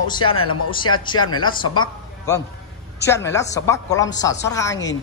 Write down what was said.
Mẫu xe này là mẫu xe Trend này lát Spark. Vâng, Trend này lát Spark có năm sản xuất.